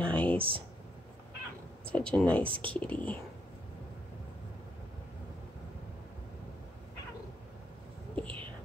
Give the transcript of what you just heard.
Nice. Such a nice kitty. Yeah.